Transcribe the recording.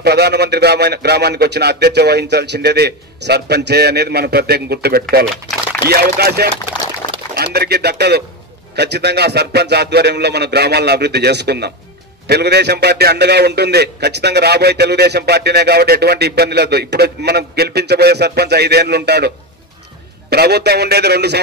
ప్రధానమంత్రి గ్రామానికి వచ్చిన అధ్యక్షత వహించాల్సిందేది సర్పంచే అనేది మనం ప్రత్యేకంగా గుర్తుపెట్టుకోవాలి. ఈ అవకాశం అందరికీ దక్కదు. ఖచ్చితంగా సర్పంచ్ ఆధ్వర్యంలో మన గ్రామాలను అభివృద్ధి చేసుకుందాం. తెలుగుదేశం పార్టీ అండగా ఉంటుంది. ఖచ్చితంగా రాబోయే తెలుగుదేశం పార్టీనే కాబట్టి ఎటువంటి ఇబ్బంది లేదు. ఇప్పుడు మనం గెలిపించబోయే సర్పంచ్ 5 ఏళ్ళు ఉంటాడు. ప్రభుత్వం ఉండేది 2